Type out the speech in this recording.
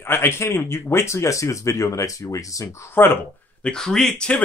I can't even, you wait till you guys see this video in the next few weeks. It's incredible. The creativity.